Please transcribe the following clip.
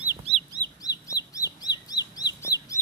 (no speech)